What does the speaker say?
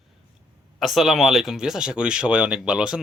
আসসালামু আলাইকুম ভিউয়ার্স, আশা করি সবাই অনেক ভালো আছেন।